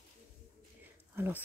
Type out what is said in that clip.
Alors.